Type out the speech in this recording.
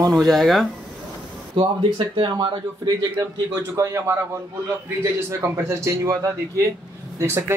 On हो जाएगा। तो आप देख सकते हैं हमारा जो फ्रिज एकदम ठीक हो चुका है। ये हमारा वर्लपूल का फ्रिज है जिसमें कंप्रेसर चेंज हुआ था। देखिए देख सकते हैं।